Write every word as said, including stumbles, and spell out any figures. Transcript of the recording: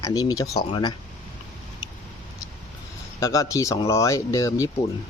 อันนี้มีเจ้าของแล้วนะ แล้วก็ ที สองร้อย เดิมญี่ปุ่น